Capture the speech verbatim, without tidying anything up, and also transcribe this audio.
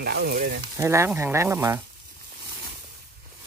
Đảo ngồi đây nè. Thấy láng, hang láng lắm mà.